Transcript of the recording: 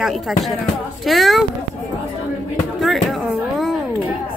You touched it. 2, 3. Oh.